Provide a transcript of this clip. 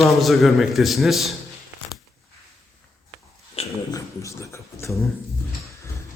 Mutfağımızı görmektesiniz. Şöyle kapımızı da kapatalım.